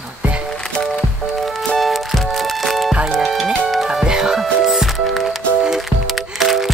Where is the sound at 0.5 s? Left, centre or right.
Centre.